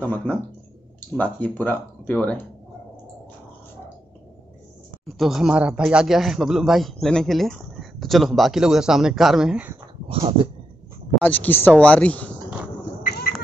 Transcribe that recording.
का मखना, बाकी ये पूरा प्योर है। तो हमारा भाई आ गया है बबलू भाई लेने के लिए। तो चलो बाकी लोग उधर सामने कार में हैं वहाँ पे। आज की सवारी।